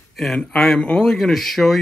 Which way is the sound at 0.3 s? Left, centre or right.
Centre.